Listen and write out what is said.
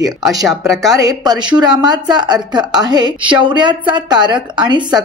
अशा प्रकारे परशुरामाचा अर्थ आहे शौर्याचा कारक आणि.